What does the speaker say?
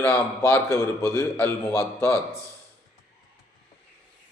நாம் பார்க்கவிருப்பது அல் முவத்தாத்.